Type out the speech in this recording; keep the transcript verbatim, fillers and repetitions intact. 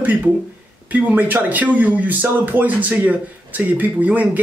People, people may try to kill you. You selling poison to your to your people. You engage.